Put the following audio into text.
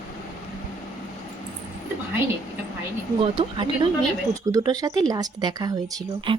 এটা ভাই নেই, এটা ভাই নেই। গত 18ই মে পুচকু দুটোর সাথে লাস্ট দেখা হয়েছিল।